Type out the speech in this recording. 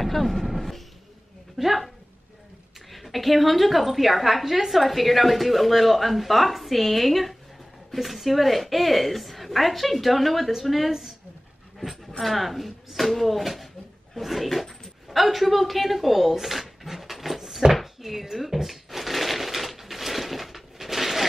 Back home. Watch out. I came home to a couple PR packages, so I figured I would do a little unboxing just to see what it is. I actually don't know what this one is. So we'll see. Oh, True Botanicals. So cute.